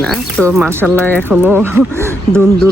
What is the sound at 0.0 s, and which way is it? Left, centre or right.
Speech, centre.